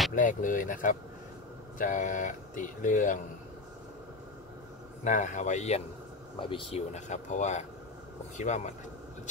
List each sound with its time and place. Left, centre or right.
0.1 s speech: left
5.0 s speech: left